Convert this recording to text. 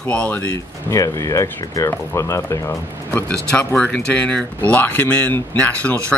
Quality. You got to be extra careful putting that thing on. Put this Tupperware container, lock him in, National Treasure.